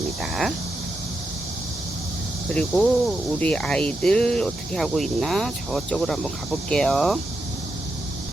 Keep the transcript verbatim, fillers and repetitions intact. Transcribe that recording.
그리고 우리 아이들 어떻게 하고 있나 저쪽으로 한번 가볼게요.